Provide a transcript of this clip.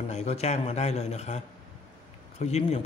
ไหนก็แจ้งมาได้เลยนะคะ เขายิ้มอย่าง